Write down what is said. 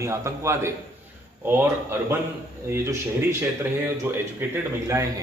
आतंकवाद है और अर्बन ये जो शहरी क्षेत्र है, जो एजुकेटेड महिलाएं हैं।